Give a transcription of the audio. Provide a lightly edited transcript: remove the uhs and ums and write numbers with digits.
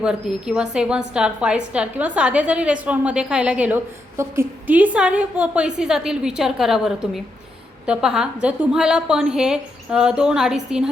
वरती किंवा 7 star, 5 star किंवा साधे जरी रेस्टॉरंटमध्ये खायला गेलो तर किती सारे पैसे जातील, विचार करा बरं तुम्ही. तर पहा, जर तुम्हाला पण हे 2, 2.5, 3.